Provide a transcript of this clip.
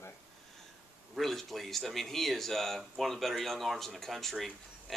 Really pleased. I mean, he is one of the better young arms in the country.